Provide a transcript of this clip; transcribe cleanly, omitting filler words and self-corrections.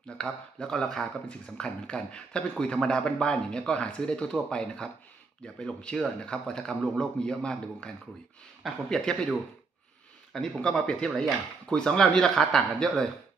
นะครับ แล้วก็ราคาก็เป็นสิ่งสำคัญเหมือนกัน ถ้าเป็นขลุ่ยธรรมดาบ้านๆอย่างเงี้ยก็หาซื้อได้ทั่วๆไปนะครับ อย่าไปหลงเชื่อนะครับวาทกรรมลวงโลกมีเยอะมากในวงการขลุ่ยอ่ะผมเปรียบเทียบให้ดู อันนี้ผมก็มาเปรียบเทียบหลายอย่างขลุ่ยสองเหล่านี้ราคาต่างกันเยอะเลย